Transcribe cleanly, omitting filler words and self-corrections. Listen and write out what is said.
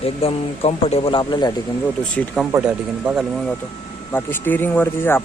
एकदम कम्फर्टेबल आपल्याला या ठिकाणी जो होतो सीट कम्फर्ट या ठिकाणी बघायला मिळून जातो. बाकी स्टिअरिंगवरती जे.